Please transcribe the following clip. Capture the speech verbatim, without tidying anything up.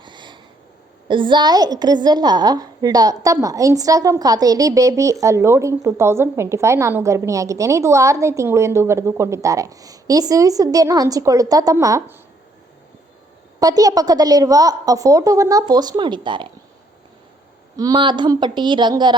ಜಾಯ್ ಕ್ರಿಸೆಲ್ಡಾ ತಮ್ಮ ಇನ್ಸ್ಟಾಗ್ರಾಂ ಖಾತೆಯಲ್ಲಿ "Baby loading two thousand twenty five, ನಾನು ಗರ್ಭಿಣಿಯಾಗಿದ್ದೇನೆ, ಇದು ಆರನೇ ತಿಂಗಳು" ಎಂದು ಬರೆದುಕೊಂಡಿದ್ದಾರೆ. ಈ ಸಿಹಿ ಸುದ್ದಿಯನ್ನು ಹಂಚಿಕೊಳ್ಳುತ್ತಾ ತಮ್ಮ ಪತಿಯ ಪಕ್ಕದಲ್ಲಿರುವ ಫೋಟೋವನ್ನು ಪೋಸ್ಟ್ ಮಾಡಿದ್ದಾರೆ. ಮಾಧಂಪಟ್ಟಿ ರಂಗರ.